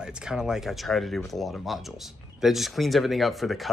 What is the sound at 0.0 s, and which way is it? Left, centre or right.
Speech, centre.